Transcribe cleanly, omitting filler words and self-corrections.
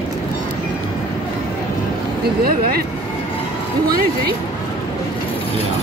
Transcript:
It's good, right? You want a drink? Yeah.